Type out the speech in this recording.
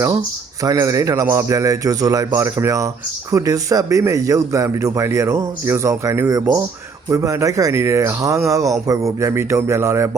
နော်ဆိုင်လန်သတင်းဌာနမှပြန်လဲကြိုဆိုလိုက်ပါတယ်ခင်ဗျာ။ခုတင်ဆက်ပေးမယ့်ရုပ်သံဗီဒီယိုဖိုင်လေးကတော့သရုပ်ဆောင်ခိုင်နှင်းဝေပေါ်ဝေဖန်တိုက်ခိုက်နေတဲ့ဟာငါးကောင်အဖွဲ့ကိုပြန်ပြီးတုံ့ပြန်လာတဲ့